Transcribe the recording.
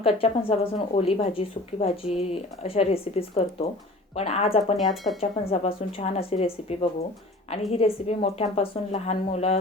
कच्च्या फणसापासून ओली भाजी, सुकी भाजी अशा रेसिपीज करतो, पण आज आपण याच कच्च्या फणसापासून छान अशी रेसिपी बघू. आणि ही रेसिपी मोठ्यांपासून लहान मुलं.